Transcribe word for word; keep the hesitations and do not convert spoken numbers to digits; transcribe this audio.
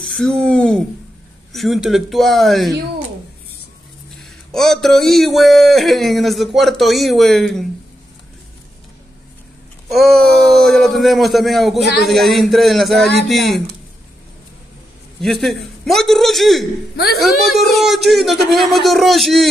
Fiu. Fiu intelectual. Fiu. Otro Iwen. Nuestro cuarto Iwen. Oh, ya lo tenemos también a Goku Super Saiyajin tres en la saga G T. Y este ¡Maestro Roshi! ¡El Maestro Roshi! ¡Nuestro primer Maestro Roshi!